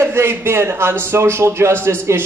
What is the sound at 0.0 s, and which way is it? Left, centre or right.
A woman's voice, right.